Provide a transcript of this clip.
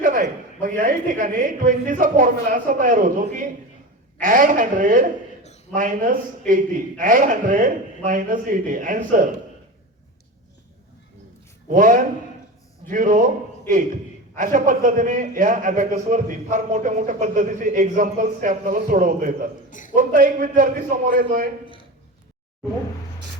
का नाही? मग याही ठिकाणी 20चा फॉर्म्युला असा तयार होतो की add 100 minus 80, add 100 minus 80, answer 108. अशा पद्धतीने या अबॅकस वरती फार मोठ्या मोठ्या पद्धतीचे एक्झाम्पल्स हे आपल्याला सोडवता येतात. कोणता एक विद्यार्थी समोर येतोय?